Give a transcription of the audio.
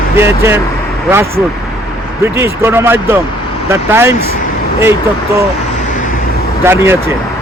দিয়েছেন Rashford. British গণমাধ্যম the Times এই তথ্য জানিয়েছে।